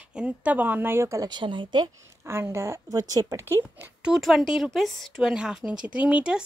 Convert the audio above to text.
ఎంత బాగున్నాయో కలెక్షన్ అయితే. అండ్ వచ్చేప్పటికి 220 రూపీస్, 2.5 నుంచి 3 మీటర్స్.